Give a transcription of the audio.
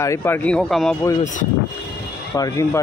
Gari parking ko kamapé hoi goise. Parking.